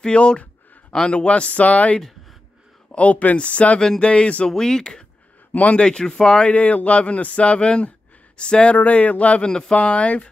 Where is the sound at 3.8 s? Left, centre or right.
Centre.